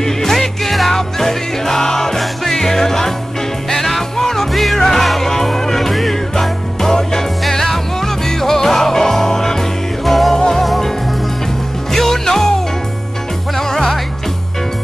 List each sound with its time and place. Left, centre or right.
0.0 s music: centre
6.8 s music: centre
10.3 s music: centre
11.9 s music: centre
13.6 s music: centre